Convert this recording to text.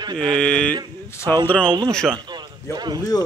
Saldıran oldu mu şu an? Ya oluyor.